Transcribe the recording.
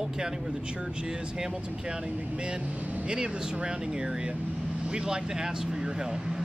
County, where the church is, Hamilton County, McMinn, any of the surrounding area, we'd like to ask for your help.